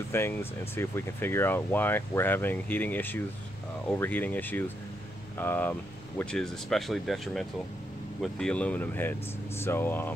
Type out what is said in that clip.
Things and see if we can figure out why we're having heating issues, overheating issues, which is especially detrimental with the aluminum heads. So.